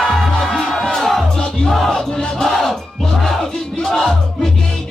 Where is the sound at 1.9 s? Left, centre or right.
Centre.